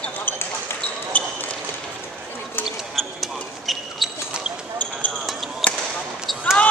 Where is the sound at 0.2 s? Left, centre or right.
Left.